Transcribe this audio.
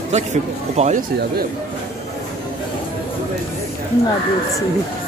C'est vrai qu'il fait comparé ailleurs, c'est agréable. Abruti.